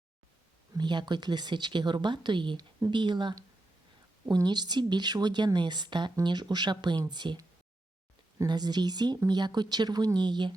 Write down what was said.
М'якоть лисички горбатої біла, у ніжці більш водяниста, ніж у шапинці. На зрізі м'якоть червоніє.